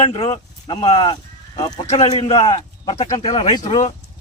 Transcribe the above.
ನಮ್ಮ ಪಕ್ಕದ ಹಳ್ಳಿಯಿಂದ ಬರ್ತಕ್ಕಂಥ ಎಲ್ಲ ರೈತರು.